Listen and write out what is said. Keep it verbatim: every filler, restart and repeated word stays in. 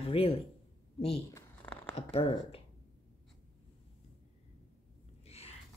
Really made a bird.